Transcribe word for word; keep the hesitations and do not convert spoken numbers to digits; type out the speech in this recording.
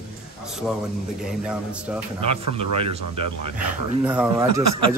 Slowing the game down and stuff. And I, Not from the writers on deadline, never. No, I just I